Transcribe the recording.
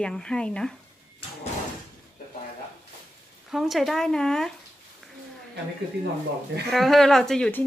ยงให้นะ จะตายแล้ว ห้องใช้ได้นะ อันนี้คือที่นอนบอกใช่ไหม เราจะอยู่ที่